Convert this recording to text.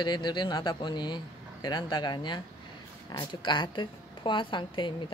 늘어나다 보니 베란다가 아니야 아주 가득 포화 상태입니다.